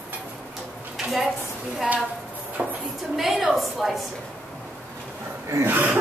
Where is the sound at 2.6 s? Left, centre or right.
Right.